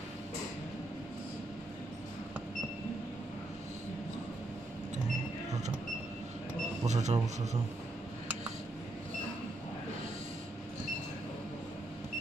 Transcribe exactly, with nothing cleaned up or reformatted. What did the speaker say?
不是这，不是这，不是这。